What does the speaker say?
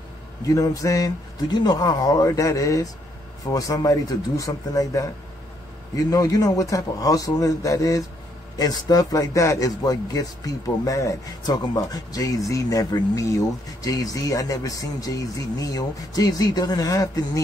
You know what I'm saying? Do you know how hard that is for somebody to do something like that? You know what type of hustle that is? And stuff like that is what gets people mad. Talking about Jay-Z never kneeled. Jay-Z, I never seen Jay-Z kneel. Jay-Z doesn't have to kneel.